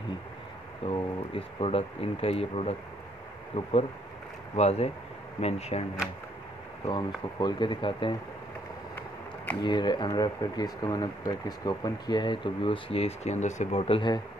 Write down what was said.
नहीं। तो इस प्रोडक्ट इनका ये प्रोडक्ट के ऊपर वाज़े मेंशन है। तो हम इसको खोल के दिखाते हैं। ये अनरैप करके इसको मैंने पैक इसको ओपन किया है। तो व्यूअर्स, ये इसके अंदर से बॉटल है।